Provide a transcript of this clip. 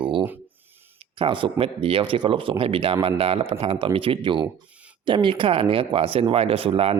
ข้าวสุกเม็ดเดียวที่เคารพส่งให้บิดามารดารับประทานตอนมีชีวิตอยู่ จะมีค่าเหนือกว่าเส้นไหว้ด้วยสุรา